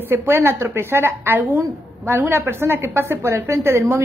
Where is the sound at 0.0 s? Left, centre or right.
Right.